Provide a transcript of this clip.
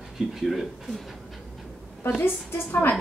Heat period. But this time I